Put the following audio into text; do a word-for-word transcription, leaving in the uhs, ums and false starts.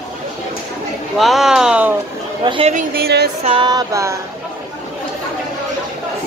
Wow! We're having dinner at Saba.